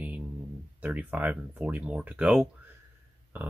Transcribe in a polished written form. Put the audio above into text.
35 and 40 more to go.